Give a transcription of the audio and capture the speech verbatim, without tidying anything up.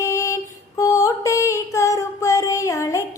கோட்டை கருப்பரை அழைக்க.